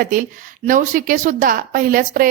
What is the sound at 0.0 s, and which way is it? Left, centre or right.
A woman's voice, right.